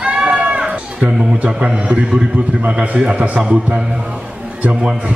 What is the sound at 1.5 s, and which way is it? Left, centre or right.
A man's voice, right.